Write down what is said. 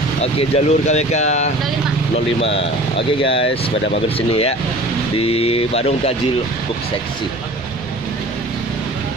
Oke, jalur KWK 05. 05. Oke guys, pada mampir sini ya di Warung Takjil Buk Seksi.